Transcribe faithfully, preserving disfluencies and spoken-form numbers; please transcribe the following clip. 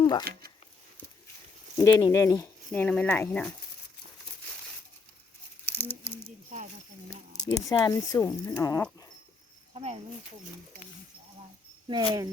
บ่ เด้นี่เด้นี่แนงน้ำไม่ไหลเนาะ ดินทรายมันเป็นยังไง ดินทรายมันสูงมันออก ถ้าแม่มันกลุ่มเป็นเสียอะไร แม่น